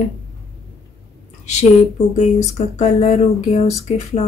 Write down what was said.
Shape हो गई, उसका कलर हो गया, उसके फ्लावर।